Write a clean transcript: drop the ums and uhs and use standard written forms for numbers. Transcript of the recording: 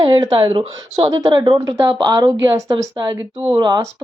ಹೇಳ್ತಾ ಇದ್ರು. ಸೊ ಅದೇ ತರ ಡ್ರೋನ್ ಪ್ರತಾಪ್ ಆರೋಗ್ಯ ಅಸ್ತವ್ಯಸ್ತ ಆಗಿತ್ತು. ಅವರು ಆಸ್ಪತ್ರೆ.